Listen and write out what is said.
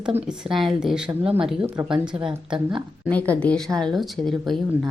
ఇస్రాయెల్ దేశంలో మరియు ప్రపంచవ్యాప్తంగా అనేక దేశాలలో చెదిరిపోయి ఉన్నారు.